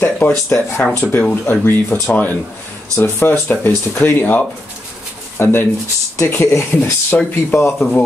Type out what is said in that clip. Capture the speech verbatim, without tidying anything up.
Step by step how to build a Reaver Titan. So the first step is to clean it up and then stick it in a soapy bath of water.